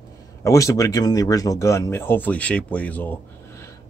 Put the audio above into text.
I wish they would have given the original gun. Hopefully Shapeways will